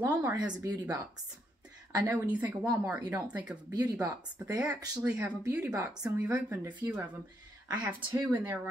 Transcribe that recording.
Walmart has a beauty box. I know when you think of Walmart, you don't think of a beauty box, but they actually have a beauty box, and we've opened a few of them. I have two in there.